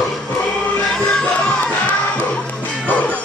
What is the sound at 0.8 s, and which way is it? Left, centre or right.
Music, centre.